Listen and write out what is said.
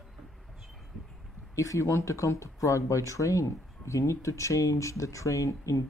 If you want to come to Prague by train, you need to change the train in